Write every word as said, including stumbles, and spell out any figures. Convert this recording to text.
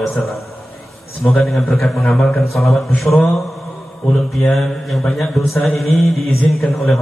Wasallam. Semoga dengan berkat mengamalkan salawat busyra, ulun pian yang banyak dosa ini diizinkan oleh.